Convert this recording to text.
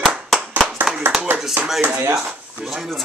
This thing is gorgeous, amazing. Yeah. Miss Gina.